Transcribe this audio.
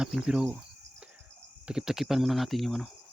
Pero takip-takipan muna natin yung ano.